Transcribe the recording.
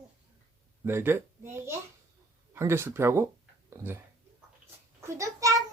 네 개? 4개. 한 개 실패하고 이제. 구독자.